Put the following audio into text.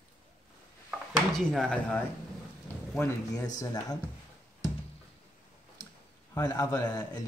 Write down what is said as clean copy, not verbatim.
فنجي هنا على هاي، وين نلقيها هسه؟ لاحظ هاي العضلة اللي.